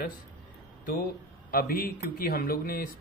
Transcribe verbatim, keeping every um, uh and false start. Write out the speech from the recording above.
तो अभी क्योंकि हम लोग ने इस।